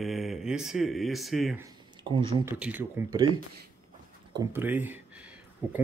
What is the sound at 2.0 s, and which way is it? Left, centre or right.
Speech, centre.